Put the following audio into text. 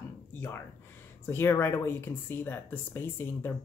yarn. So here right away you can see that the spacing, they're